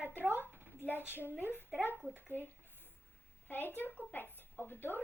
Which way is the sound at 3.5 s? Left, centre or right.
Left.